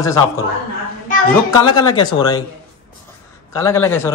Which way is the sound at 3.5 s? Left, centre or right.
Centre.